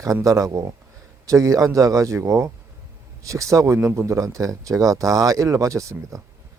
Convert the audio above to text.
간다라고 저기 앉아가지고 식사하고 있는 분들한테 제가 다 일러 바쳤습니다.